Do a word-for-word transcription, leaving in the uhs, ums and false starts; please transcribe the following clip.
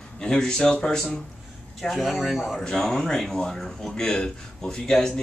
And who's your salesperson? John, John Rainwater. John Rainwater. Well, good. Well, if you guys need